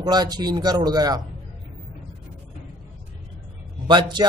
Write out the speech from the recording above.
टुकड़ा छीनकर उड़ गया। बच्चा।